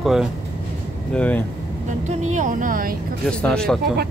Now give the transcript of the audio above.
Ko je? Da vidim. Da to nije onaj, kako se zove, Gdje si našla to?